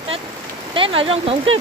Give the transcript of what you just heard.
Teb no zoo hmoov kawg.